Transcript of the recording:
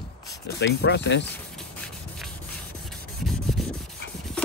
The same process.